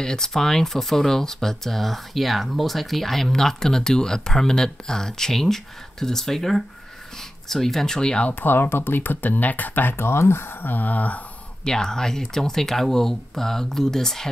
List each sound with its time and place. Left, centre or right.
0.0 s speech: centre
8.3 s speech: left
11.6 s speech: centre